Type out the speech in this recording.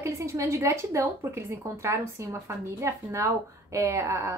Aquele sentimento de gratidão, porque eles encontraram sim uma família, afinal,